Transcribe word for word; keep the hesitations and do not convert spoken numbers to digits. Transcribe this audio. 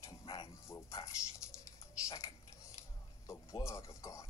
Man will pass. Second, the Word of God.